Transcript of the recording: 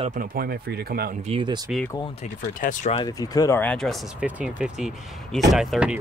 Set up an appointment for you to come out and view this vehicle and take it for a test drive if you could. Our address is 1550 East I-30.